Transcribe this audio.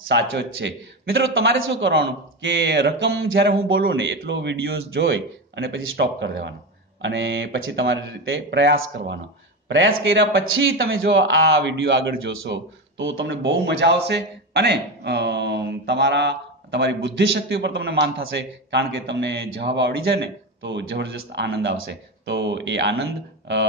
સાચો જ છે. મિત્રો, તમારે શું કરવાનું કે રકમ જ્યારે હું બોલું ને એટલો વિડીયો જોઈ અને પછી સ્ટોપ કરી દેવાનો અને પછી તમારી રીતે પ્રયાસ કરવાનો. પ્રયાસ કર્યા પછી તમે જો આ વિડીયો આગળ જોશો તો તમને બહુ મજા આવશે અને તમારી બુદ્ધિશક્તિ ઉપર તમને માન થશે, કારણ કે તમને જવાબ આવડી જાય ને તો જબરજસ્ત આનંદ આવશે. તો એ આનંદ.